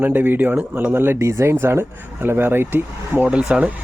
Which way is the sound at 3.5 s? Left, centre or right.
Right.